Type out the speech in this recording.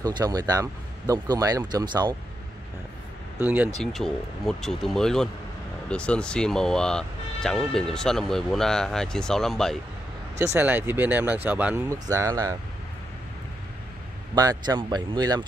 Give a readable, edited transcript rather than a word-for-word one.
2018, động cơ máy là 1.6, tư nhân chính chủ, một chủ từ mới luôn, được sơn xi màu trắng, biển kiểm soát là 14A29657. Chiếc xe này thì bên em đang chào bán mức giá là 375.